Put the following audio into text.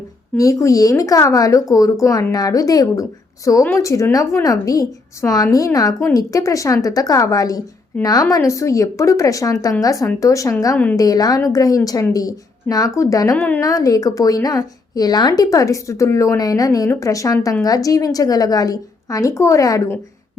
నీకు ఏమి కావాలో కోరుకో అన్నాడు దేవుడు. సోము చిరునవ్వు నవ్వి, స్వామీ, నాకు నిత్య ప్రశాంతత కావాలి. నా మనసు ఎప్పుడు ప్రశాంతంగా సంతోషంగా ఉండేలా అనుగ్రహించండి. నాకు ధనమున్నా లేకపోయినా ఎలాంటి పరిస్థితుల్లోనైనా నేను ప్రశాంతంగా జీవించగలగాలి అని కోరాడు.